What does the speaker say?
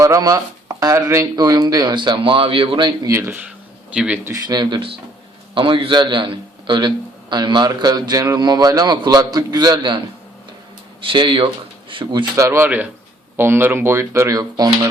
Var ama her renkle uyum değil. Mesela maviye bu renk mi gelir gibi düşünebiliriz. Ama güzel yani. Öyle hani marka General Mobile ama kulaklık güzel yani. Şey yok. Şu uçlar var ya. Onların boyutları yok. Onları